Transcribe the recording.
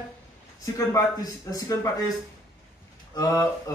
Second part is.